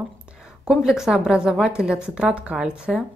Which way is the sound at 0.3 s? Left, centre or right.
Centre.